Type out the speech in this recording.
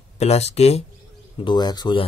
Plus के 2x हो जाए।